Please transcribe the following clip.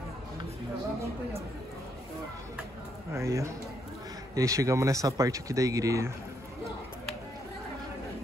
Aí, ó. E aí chegamos nessa parte aqui da igreja.